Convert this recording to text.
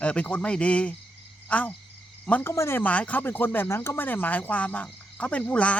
เป็นคนไม่ดี เอ้า มันก็ไม่ได้หมายเขาเป็นคนแบบนั้นก็ไม่ได้หมายความว่าเขาเป็นผู้ร้าย